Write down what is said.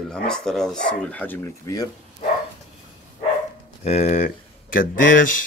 الهامستر هذا السوري الحجم الكبير، قديش.